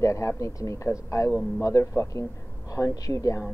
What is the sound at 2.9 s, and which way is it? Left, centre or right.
Speech, left.